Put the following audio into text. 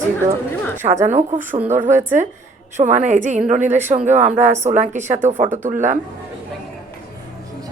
সাজানো খুব সুন্দর হয়েছে। সমানে এই যে ইন্দ্রনীলের সঙ্গেও আমরা সোলাঙ্কির সাথেও ফটো তুললাম।